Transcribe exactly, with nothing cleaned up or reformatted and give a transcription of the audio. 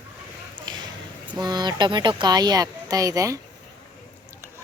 Tomato ಕಾಯಿ ಆಗ್ತಾ ಇದೆ.